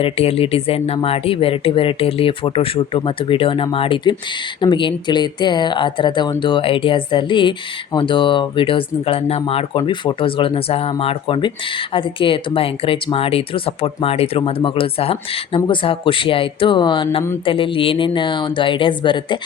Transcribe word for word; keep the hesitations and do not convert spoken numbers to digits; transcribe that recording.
ವೆರೈಟಿಯಲ್ಲಿ ಡಿಸೈನ್ನ ಮಾಡಿ, variety ವೆರೈಟಿಯಲ್ಲಿ photoshoot ಮತ್ತು ವಿಡಿಯೋನ ಮಾಡಿದ್ವಿ. ನಮಗೇನು ತಿಳಿಯುತ್ತೆ ಆ ಥರದ ಒಂದು ಐಡಿಯಾಸಲ್ಲಿ ಒಂದು ವಿಡಿಯೋಸ್ಗಳನ್ನು ಮಾಡ್ಕೊಂಡ್ವಿ, ಫೋಟೋಸ್ಗಳನ್ನು ಸಹ ಮಾಡ್ಕೊಂಡ್ವಿ. ಅದಕ್ಕೆ ತುಂಬ ಎಂಕರೇಜ್ ಮಾಡಿದರು, ಸಪೋರ್ಟ್ ಮಾಡಿದರು ಮದುಮಗಳು ಸಹ. ನಮಗೂ ಸಹ ಖುಷಿ ಆಯಿತು. ನಮ್ಮ ತಲೆಯಲ್ಲಿ ಏನೇನು ಒಂದು ಐಡಿಯಾಸ್ ಬರುತ್ತೆ.